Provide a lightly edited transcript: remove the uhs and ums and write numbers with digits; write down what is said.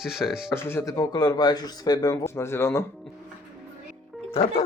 6. Aszlusia, ty pokolorowałeś już swoje BMW na zielono? Tata?